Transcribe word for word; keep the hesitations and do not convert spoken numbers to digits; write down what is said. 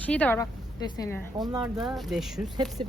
Şeyi de var bak deseni. Onlar da beş yüz. Hepsi.